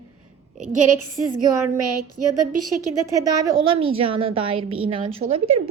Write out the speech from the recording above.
gereksiz görmek ya da bir şekilde tedavi olamayacağına dair bir inanç olabilir.